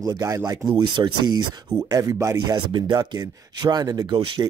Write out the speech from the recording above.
A guy like Luis Ortiz, who everybody has been ducking, trying to negotiate.